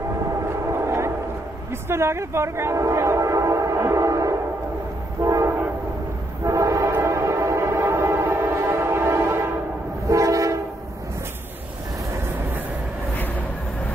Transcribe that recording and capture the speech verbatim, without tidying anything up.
Okay. You still not gonna photograph it, Joe?